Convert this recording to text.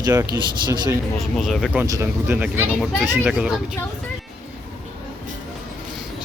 Jakiś trzęsienie, może wykończy ten budynek i będą mogli coś innego zrobić.